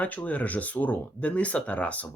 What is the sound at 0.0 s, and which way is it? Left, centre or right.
Speech, left.